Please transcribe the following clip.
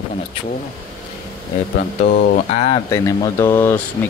Chulo. De pronto, tenemos dos.